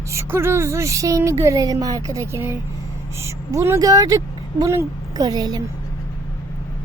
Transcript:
Şu cruiser şeyini görelim arkadakinin. Bunu gördük, bunu görelim.